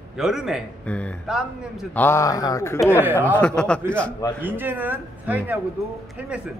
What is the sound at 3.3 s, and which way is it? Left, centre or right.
Speech, centre.